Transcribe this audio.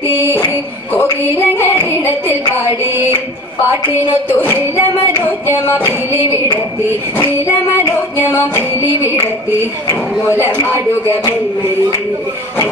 കോകിലങ്ങളിടത്തിൽ പാടി പാട്ടിനൊത്തു നീലമനോജ്ഞമ പീലി വിടർത്തി, നീലമനോജ്ഞമ പീലി വിടർത്തി, ആലോലമാടുക പൊന്മയിൽ.